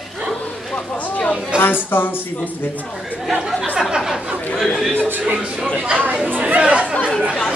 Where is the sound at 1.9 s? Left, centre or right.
Left.